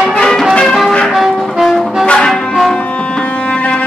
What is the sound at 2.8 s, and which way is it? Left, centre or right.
Music, left.